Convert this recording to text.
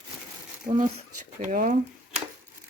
Bu nasıl çıkıyor?